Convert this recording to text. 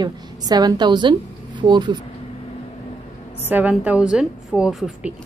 7450, 7450.